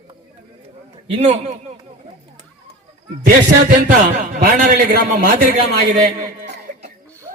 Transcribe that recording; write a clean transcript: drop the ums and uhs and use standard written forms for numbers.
ಇನ್ನು ದೇಶಾದ್ಯಂತ ಬಾಣರಹಳ್ಳಿ ಗ್ರಾಮ ಮಾದರಿ ಗ್ರಾಮ ಆಗಿದೆ.